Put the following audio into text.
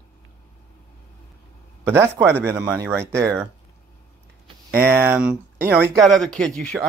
But that's quite a bit of money right there. And, you know, he's got other kids.